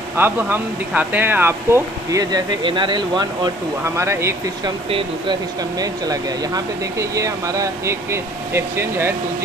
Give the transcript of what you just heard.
अब हम दिखाते हैं आपको ये जैसे NRL 1 और 2 हमारा एक सिस्टम से दूसरा सिस्टम में चला गया। यहाँ पे देखिए ये हमारा एक एक्सचेंज है 2G।